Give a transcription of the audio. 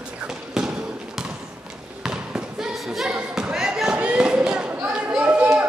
Ouais, bien vu.